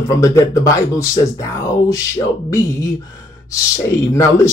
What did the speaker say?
From the dead, the Bible says, thou shalt be saved. Now listen.